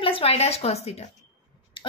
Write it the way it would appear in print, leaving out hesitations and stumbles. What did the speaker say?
Plus y dash cos theta.